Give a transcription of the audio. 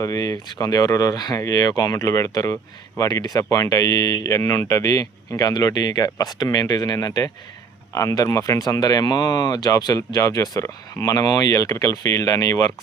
కొంత ఎవరెవరు ఏ కామెంట్లు పెడతారు, వాటికి డిసప్పాయింట్ అయ్యి ఎన్ని ఉంటుంది. ఇంకా అందులోటి ఇంకా first main reason ఏంటంటే అందరు మా ఫ్రెండ్స్ అందరేమో జాబ్ చేస్తారు, మనము ఈ ఎలక్ట్రికల్ ఫీల్డ్ అని వర్క్.